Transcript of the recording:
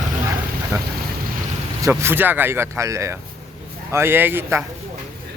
저 부자가 이거 달래요. 아, 얘기 있다.